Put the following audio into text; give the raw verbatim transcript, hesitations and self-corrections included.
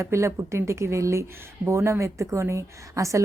ఆడపిల్ల పుట్టింటికి వెళ్ళి బోనం ఎత్తుకొని అసలు.